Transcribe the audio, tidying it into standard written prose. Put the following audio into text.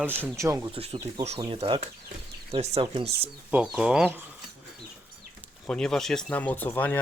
Dalszym ciągu coś tutaj poszło nie tak. To jest całkiem spoko, ponieważ jest na mocowania.